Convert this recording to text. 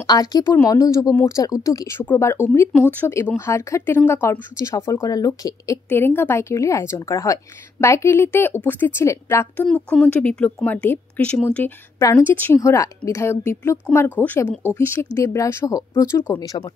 আরকেপুর মণ্ডল যুব মোর্চার উদ্যোগে শুক্রবার অমৃত মহোৎসব এবং হর ঘর তেরঙ্গা কর্মসূচি সফল করার লক্ষ্যে এক তেরেঙ্গা বাইক র্যালির আয়োজন করা হয়। বাইক র্যালিতে উপস্থিত ছিলেন প্রাক্তন মুখ্যমন্ত্রী বিপ্লব কুমার দেব, কৃষিমন্ত্রী প্রাণজিৎ সিংহ রায়, বিধায়ক বিপ্লব কুমার ঘোষ এবং অভিষেক দেব রায় সহ প্রচুর কর্মী সমর্থক।